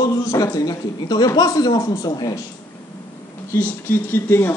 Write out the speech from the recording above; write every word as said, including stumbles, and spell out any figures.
Todos os que atendem aquele. Então eu posso fazer uma função hash que, que, que tenha.